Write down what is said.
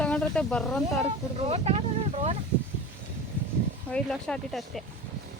ತಗೊಂಡ್ರತೆ ಬರ್ರಂತ ಹರಿಸ್ಬಿಡ್ಬೋದು. 5 ಲಕ್ಷ ಆತಿತ್ತು ಅಷ್ಟೇ.